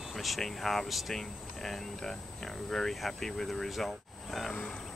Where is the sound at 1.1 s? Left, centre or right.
Centre.